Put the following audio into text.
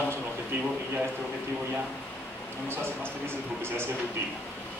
Un objetivo y ya este objetivo ya no nos hace más felices porque se hace rutina.